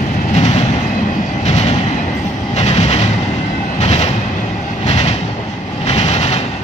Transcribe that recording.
(no speech)